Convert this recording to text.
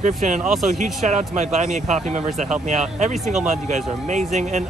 And also, huge shout out to my Buy Me a Coffee members that help me out every single month. You guys are amazing. And